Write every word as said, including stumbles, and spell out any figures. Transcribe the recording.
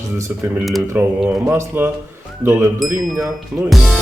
шістдесят мілілітрового масла, долив до рівня, ну і